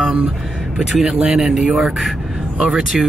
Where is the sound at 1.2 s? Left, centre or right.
Centre.